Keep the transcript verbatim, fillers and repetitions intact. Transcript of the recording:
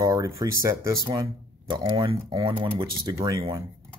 Already preset this one, the on, on one, which is the green one.